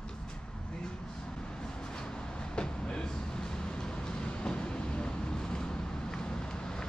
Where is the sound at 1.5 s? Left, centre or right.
Centre.